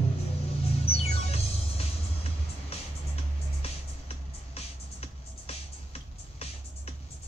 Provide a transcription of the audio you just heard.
(no speech)